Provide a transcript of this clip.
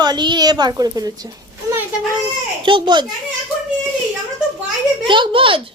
Trolley এ বার করে ফেলেছে। চোখ বোঝ, চোখ বোঝ।